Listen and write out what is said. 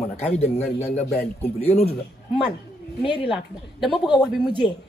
Man kaa ñu dem nga bàyyi complet yow noo tudd? Man Mary laa tudd. Dama bëgg a wax bi mu jee.